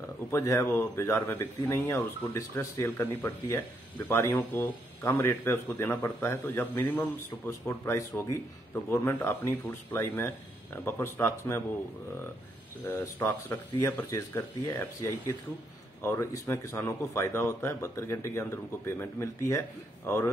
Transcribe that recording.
उपज है वो बाजार में बिकती नहीं है और उसको डिस्ट्रेस सेल करनी पड़ती है, व्यापारियों को कम रेट पे उसको देना पड़ता है। तो जब minimum support price होगी तो गवर्नमेंट अपनी फूड सप्लाई में बफर स्टॉक्स में वो स्टॉक्स रखती है, परचेज करती है एफसीआई के थ्रू, और इसमें किसानों को फायदा होता है। 72 घंटे के अंदर उनको पेमेंट मिलती है और।